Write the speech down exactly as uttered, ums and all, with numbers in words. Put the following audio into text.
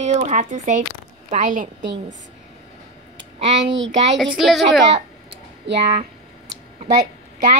You have to say violent things. And you guys, It's you can check out. Yeah. But guys.